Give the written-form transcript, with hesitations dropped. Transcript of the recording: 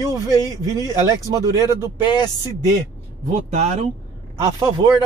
E o Alex Madureira do PSD votaram a favor da